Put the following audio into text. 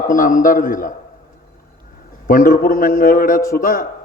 आपण आमदार दिला. पंढरपूर मंगळवेढ्यात सुद्धा.